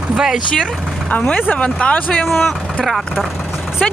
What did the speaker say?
Вечір, а ми завантажуємо трактор. Сьогодні